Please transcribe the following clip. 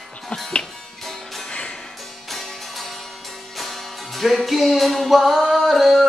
Drinking water.